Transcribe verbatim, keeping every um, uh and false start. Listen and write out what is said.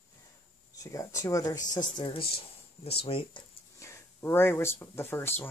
She got two other sisters this week. Roy was the first one.